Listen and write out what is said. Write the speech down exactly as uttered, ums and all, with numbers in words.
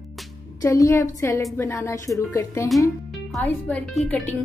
चलिए अब सैलड बनाना शुरू करते हैं। आइसबर्ग की कटिंग।